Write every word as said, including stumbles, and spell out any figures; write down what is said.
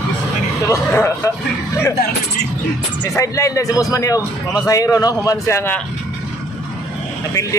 Si sideline din si Boss Manny og mamasahero, no, human siya nga napildi.